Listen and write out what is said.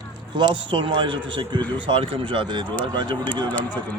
Cloud Storm'a ayrıca teşekkür ediyoruz. Harika mücadele ediyorlar. Bence bu ligin önemli takımı.